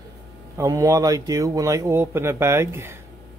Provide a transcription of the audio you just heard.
And what I do when I open a bag,